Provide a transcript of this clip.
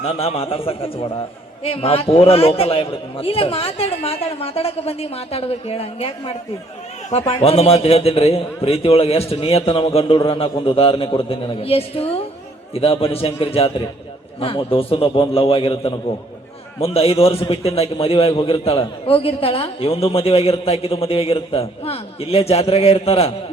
ನನ್ನ ಮಾತಾಡ್ಸಕ್ ಹಚ್ಬೇಡ. ಏ, ನಾ ಪೂರಾ ಲೋಕಲ್ ಆಗ್ಬಿಡ್ತೀನಿ ಮತ್ತೆ. ಇಲ್ಲ, ಮಾತಾಡು ಮಾತಾಡು, ಮಾತಾಡಕ ಬಂದಿ, ಮಾತಾಡ್ಬೇಕು ಹೇಳ. ಹಂಗ್ಯಾಕ್ ಮಾಡ್ತಿ ಪಾಪ ಅಣ್ಣ? ಒಂದ್ ಮಾತು ಹೇಳ್ತೀನಿ, ಪ್ರೀತಿ ಒಳಗೆ ಎಷ್ಟು ನಿಯತ್ತ ನಮ್ಮ ಗಂಡುಡ್ರ ಅನ್ನಕ್ ಒಂದು ಉದಾಹರಣೆ ಕೊಡ್ತೀನಿ ನಿನಗೆ. ಎಷ್ಟು? ಇದ ಬನಶಂಕರಿ ಜಾತ್ರೆ, ನಮ್ಮ ದೋಸ್ತಂದ ಒಬ್ಬ ಒಂದ್ ಲವ್ ಆಗಿರುತ್ತೆ ಅನ್ಕೋ. ಮುಂದ್ 5 ವರ್ಷ ಬಿಟ್ಟಿಂದ ಆಕಿ ಮದುವೆ ಆಗಿ ಹೋಗಿರ್ತಾಳ. ಹೋಗಿರ್ತಾಳ. ಇವಂದು ಮದುವೆ ಆಗಿರುತ್ತ, ಆಕಿದು ಮದುವೆ ಆಗಿರುತ್ತ. ಇಲ್ಲೇ ಜಾತ್ರೆಗೆ ಇರ್ತಾರ.